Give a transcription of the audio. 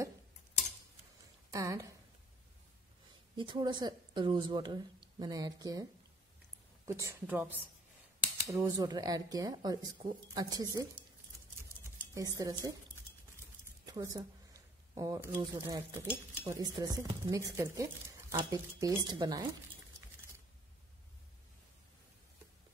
And ये थोड़ा सा रोज़ वाटर मैंने ऐड किया है, कुछ drops rose water add किया है और इसको अच्छे से इस तरह से थोड़ा सा और rose water add करके और इस तरह से मिक्स करके आप एक पेस्ट बनाएं।